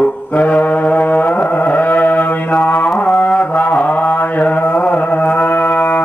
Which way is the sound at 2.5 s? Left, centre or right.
Left.